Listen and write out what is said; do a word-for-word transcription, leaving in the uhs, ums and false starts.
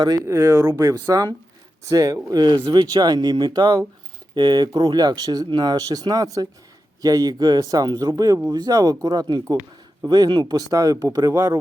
Робив сам. Це е, звичайний метал, е, кругляк на шістнадцять. Я їх сам зробив, взяв акуратненько, вигнув, поставив, поприварив.